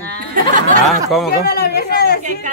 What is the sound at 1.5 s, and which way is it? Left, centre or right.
Speech, left.